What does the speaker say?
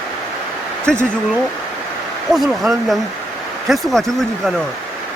전체적으로 옷으로 가는 양 개수가 적으니까는.